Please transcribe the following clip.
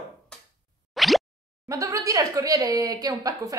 Ma dovrò dire al corriere che è un pacco.